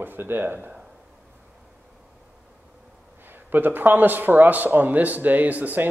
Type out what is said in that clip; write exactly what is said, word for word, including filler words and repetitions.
With the dead. But the promise for us on this day is the same.